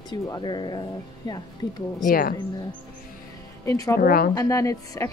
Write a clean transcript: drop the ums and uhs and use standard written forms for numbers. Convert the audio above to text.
To other people sort of in trouble. Around. And then it's